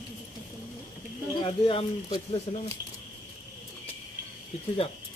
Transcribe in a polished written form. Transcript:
ᱟᱫᱤ, ᱟᱢ ᱯᱟᱹᱪᱷᱞᱟᱹ ᱥᱮᱱᱚᱜ ᱢᱮ᱾ ᱯᱤᱪᱷᱮ ᱡᱟ᱾